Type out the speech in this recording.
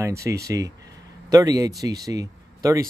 9cc, 38cc, 36.